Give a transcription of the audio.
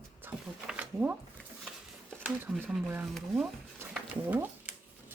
접어보고 또 점선 모양으로 접고.